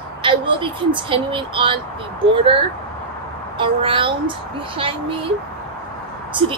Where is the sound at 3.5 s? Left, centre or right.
Centre.